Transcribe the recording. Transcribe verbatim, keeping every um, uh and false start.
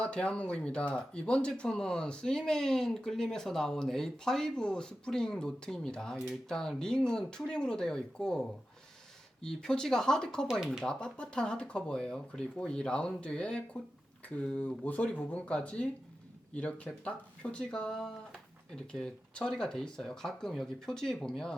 대한문구입니다. 이번 제품은 스이맨 끌림에서 나온 에이파이브 스프링 노트입니다. 일단 링은 two ring으로 되어 있고 이 표지가 하드커버입니다. 빳빳한 하드커버예요. 그리고 이 라운드의 코, 그 모서리 부분까지 이렇게 딱 표지가 이렇게 처리가 돼 있어요. 가끔 여기 표지에 보면